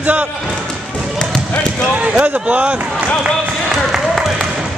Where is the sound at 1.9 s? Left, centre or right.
Right.